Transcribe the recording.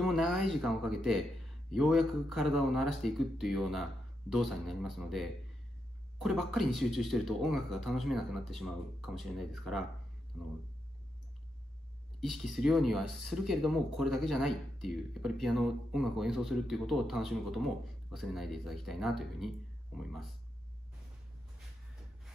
も長い時間をかけてようやく体を慣らしていくっていうような動作になりますので、こればっかりに集中してると音楽が楽しめなくなってしまうかもしれないですから、意識するようにはするけれども、これだけじゃないっていう、やっぱりピアノ音楽を演奏するっていうことを楽しむことも忘れないでいただきたいなというふうに思います。